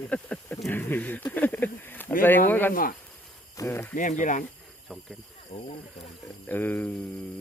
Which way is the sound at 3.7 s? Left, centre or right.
Left.